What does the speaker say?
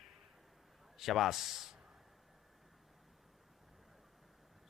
शबास.